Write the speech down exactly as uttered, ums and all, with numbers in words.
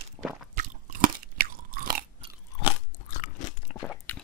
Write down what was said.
(no speech)